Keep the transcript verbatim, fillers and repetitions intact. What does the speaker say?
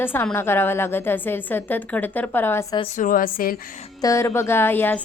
सामना करावा लागत असेल, सतत खडतर प्रवासात सुरू असेल, तर बघा या.